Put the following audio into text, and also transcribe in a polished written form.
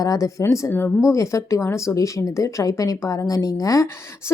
வராது ஃப்ரெண்ட்ஸ். ரொம்ப எஃபெக்டிவான சொல்யூஷன் இது. ட்ரை பண்ணி பாருங்கள் நீங்கள். ஸோ.